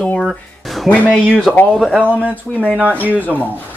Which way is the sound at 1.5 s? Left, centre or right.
Centre.